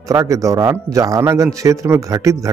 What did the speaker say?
यात्रा के दौरान जहानागंज क्षेत्र में घटित